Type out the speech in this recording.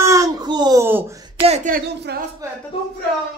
Franco! Te, Don Fra, aspetta, Don Fra!